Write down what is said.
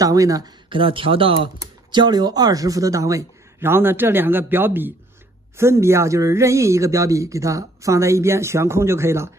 档位呢，给它调到交流20伏的档位。然后呢，这两个表笔分别啊，就是任意一个表笔给它放在一边悬空就可以了。